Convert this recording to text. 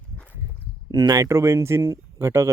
Nitrobenzene घटक.